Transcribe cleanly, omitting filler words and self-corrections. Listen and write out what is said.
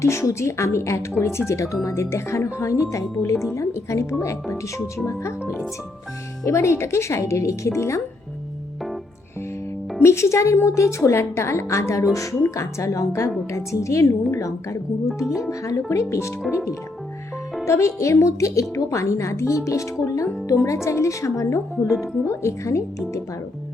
সুজি আমি অ্যাড করেছি, যেটা তোমাদের দেখানো হয়নি তাই বলে দিলাম। এখানে পুরো এক বাটি সুজি মাখা হয়েছে। এবারে এটাকে সাইডে রেখে দিলাম। মিক্সি জারের মধ্যে ছোলার ডাল, আদা রসুন, কাঁচা লঙ্কা, গোটা জিরে, নুন, লঙ্কার গুঁড়ো দিয়ে ভালো করে পেস্ট করে নিলাম। তবে এর মধ্যে একটুও পানি না দিয়েই পেস্ট করলাম। তোমরা চাইলে সামান্য হলুদ গুঁড়ো এখানে দিতে পারো।